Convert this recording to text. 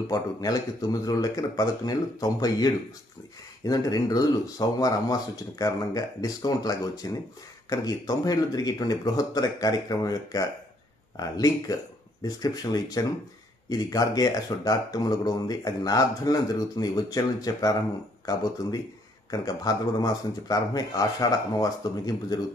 పాటు నెలకి 9 రోజుల లెక్కన 11 నెలలు 97 వస్తుంది. ఎందుకంటే 2 రోజులు సోమవారం అమావాస్య వచ్చిన కారణంగా డిస్కౌంట్ లాగా వచ్చింది. కనుక ఈ 97 జరిగేటువంటి బృహత్తర కార్యక్రమం యొక్క లింక్ డిస్క్రిప్షన్లో ఇచ్చాను. ఇది gargeastro.comలో కూడా ఉంది. అది నా ఆధ్వర్యంలో జరుగుతుంది. వచ్చే నుంచే ప్రారంభం కాబోతుంది. కనుక భాద్రపద మాసం నుంచి ప్రారంభమై ఆషాఢ అమావాస్యతో ముగింపు జరుగుతుంది.